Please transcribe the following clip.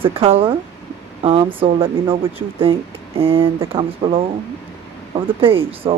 The color. So let me know what you think in the comments below of the page. So.